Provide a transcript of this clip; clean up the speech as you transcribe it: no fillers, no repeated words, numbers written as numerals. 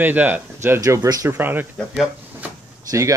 Made that? Is that a Joe Brister product? Yep. So you got.